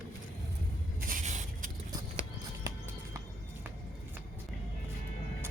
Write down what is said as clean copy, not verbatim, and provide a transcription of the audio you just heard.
(no speech)